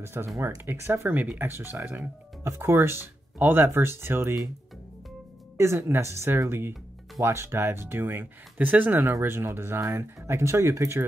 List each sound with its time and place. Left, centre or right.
0.0 s speech: right
1.1 s speech: right
5.6 s speech: right